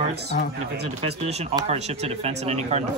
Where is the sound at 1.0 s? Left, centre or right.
Centre.